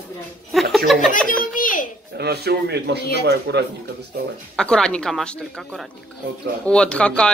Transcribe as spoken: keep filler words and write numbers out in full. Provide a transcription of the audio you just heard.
А чего Маша не умеет? Она все умеет. Маша, давай аккуратненько доставай. Аккуратненько, Маша, только аккуратненько. Вот так. Вот какая.